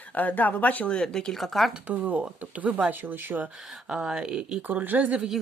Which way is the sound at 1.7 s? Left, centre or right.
Right.